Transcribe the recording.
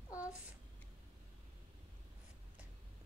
Off.